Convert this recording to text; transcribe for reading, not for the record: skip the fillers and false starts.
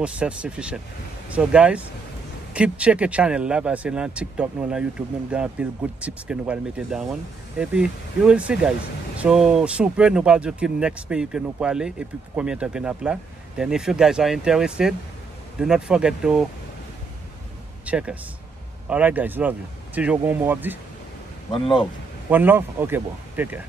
Self-sufficient. So guys, keep check channel la, paske lan TikTok nou, lan YouTube nou, gen anpil good tips ke nou pral mete down. Epi, you will see, guys. So, sou pe, nou pral di ki next peyi ke nou prale, epi pou konbyen tan ke n ap la. Then if you guys are interested, do not forget to check us. Alright guys, love you. Ti Jo, gon mo w ap di? One love. One love? Ok, bon. Take care.